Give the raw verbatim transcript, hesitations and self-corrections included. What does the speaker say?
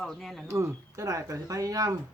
ว้าแน่ล่ะเนาะ อืมจังไดก็สิพยายาม